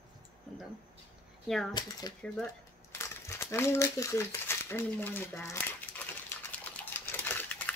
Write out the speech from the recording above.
Hold on. Yeah, I lost the picture, but let me look if there's any more in the bag.